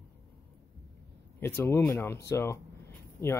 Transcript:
It's aluminum, so you know,